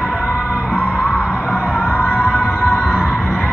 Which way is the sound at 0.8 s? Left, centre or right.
Left.